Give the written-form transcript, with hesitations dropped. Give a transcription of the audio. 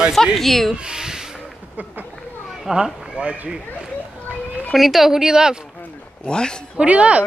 Fuck you. Uh-huh. YG. Juanito, who do you love? What? Who do you love?